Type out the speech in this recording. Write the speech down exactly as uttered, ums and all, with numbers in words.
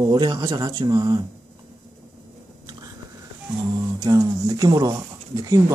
오래 하지 않았지만 어 그냥 느낌으로 느낌도.